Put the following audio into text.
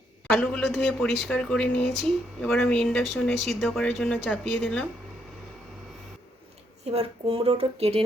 আলুগুলো ধুয়ে পরিষ্কার করে নিয়েছি। এবার আমি ইন্ডাকশনে সিদ্ধ করার জন্য চাপিয়ে দিলাম। এবার কুমড়োটা কেটে।